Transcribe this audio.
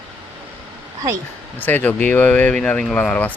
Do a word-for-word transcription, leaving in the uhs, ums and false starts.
Hi. Message give away winner നിങ്ങളാണ്.